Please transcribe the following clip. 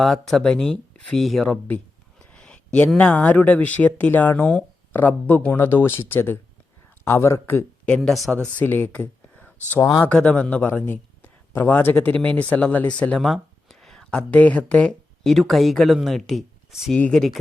ആത്തബനി ഫീഹി റബ്ബി, എന്നെ ആരുടെ വിഷയത്തിലാണോ റബ്ബ് ഗുണദോഷിച്ചത് അവർക്ക് എന്റെ സദസ്സിലേക്ക് സ്വാഗതമെന്ന് പറഞ്ഞ് പ്രവാചക തിരുമേനി സല്ലല്ലാഹു അലൈഹി വസല്ലമ അദ്ദേഹത്തെ ഇരു കൈകളും നീട്ടി സ്വീകരിക്കുന്ന.